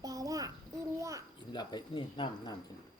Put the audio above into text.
ได้ละอิ่มละ อิ่มแล้วไปนี่น้ำกิน